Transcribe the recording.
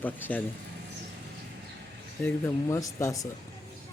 पक्षाने एकदम मस्त असं.